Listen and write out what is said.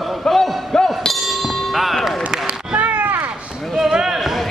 Go, go! Time. Go, Rash!